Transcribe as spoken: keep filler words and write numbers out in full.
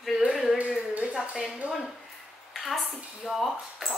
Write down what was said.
หรือหรือหรือจะเป็นรุ่น Classic York.